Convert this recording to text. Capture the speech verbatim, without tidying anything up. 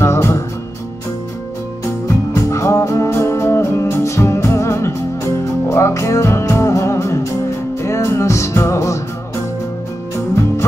Home, walking alone in the snow.